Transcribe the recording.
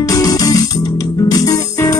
(no speech)